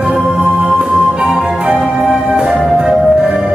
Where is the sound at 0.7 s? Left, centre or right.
Centre.